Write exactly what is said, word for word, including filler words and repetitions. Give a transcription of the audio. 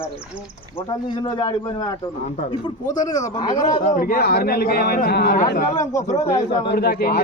గుట్టలు తీసిన రోజు ఆడిపోయిన అంటున్నారు. అంటారు. ఇప్పుడు పోతాను కదా మీరు. ఇప్పటికే ఆరు నెలలకే ఏమైంది అంటున్నారు కదా ఆరు నెలలు ఇంకొక రోజు ఆగితే. ఇప్పుడు దాకా ఏం.